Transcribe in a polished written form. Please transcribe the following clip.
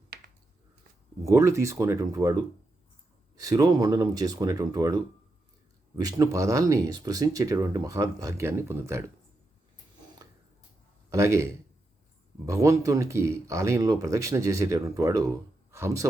గోళ్ళు తీసుకునేటువంటి వాడు, శిరోమండనం చేసుకునేటువంటి వాడు విష్ణు పాదాల్ని స్పృశించేటటువంటి మహాభాగ్యాన్ని పొందుతాడు. అలాగే భగవంతునికి ఆలయంలో ప్రదక్షిణ చేసేటటువంటి వాడు హంస.